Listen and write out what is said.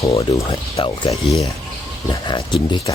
โหดูฮะเต่ากับเหี้ยนะหากินด้วยกัน